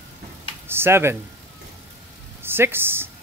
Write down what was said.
7, 6.